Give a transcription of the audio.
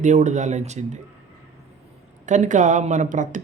దేవుడు తలంచింది. కనుక మన ప్రతి.